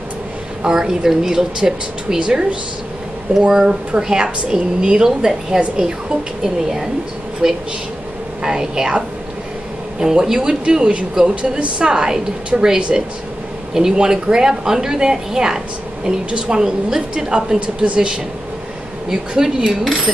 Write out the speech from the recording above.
Are either needle-tipped tweezers or perhaps a needle that has a hook in the end, which I have. And what you would do is you go to the side to raise it, and you want to grab under that hat and you just want to lift it up into position. You could use the